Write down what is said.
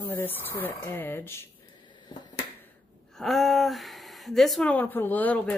Some of this to the edge. This one I want to put a little bit